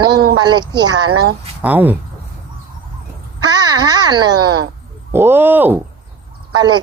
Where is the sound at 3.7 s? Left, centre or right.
Centre.